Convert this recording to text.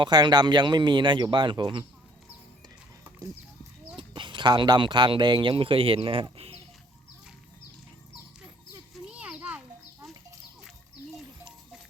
คางดำยังไม่มีนะอยู่บ้านผม คางดำคางแดงยังไม่เคยเห็นนะฮะ เบ็ดตัวนี้ได้ อันนี้เบ็ด